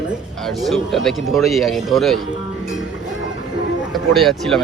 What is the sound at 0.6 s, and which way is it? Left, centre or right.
Speech, centre.